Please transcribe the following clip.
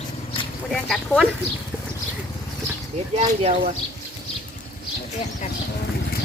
มดแดงกัดคน เด็ดอย่างเดียววะ มดแดงกัดคน